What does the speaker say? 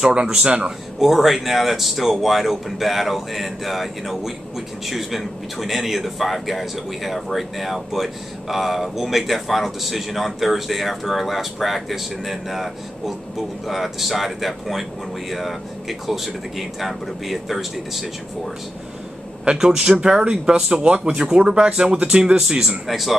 Start under center? Well, right now that's still a wide open battle, and you know, we can choose between any of the five guys that we have right now, but we'll make that final decision on Thursday after our last practice, and then we'll decide at that point when we get closer to the game time, but it'll be a Thursday decision for us. Head Coach Jim Paradee, best of luck with your quarterbacks and with the team this season. Thanks a lot.